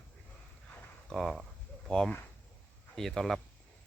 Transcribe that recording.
ก็พร้อม ที่จะต้อนรับ